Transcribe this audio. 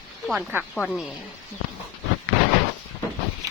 ฟ้อนคักฟ้อนแหน่